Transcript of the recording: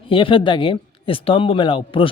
এফের দাগে স্তম্ভ মেলাও।